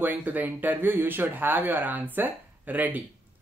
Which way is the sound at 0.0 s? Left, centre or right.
Right.